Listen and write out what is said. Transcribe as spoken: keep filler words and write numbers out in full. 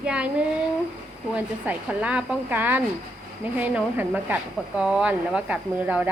อย่างหนึ่งควรจะใส่ collar ป้องกัน ไม่ให้น้องหันมากัดอุปกรณ์ หรือว่ากัดมือเรา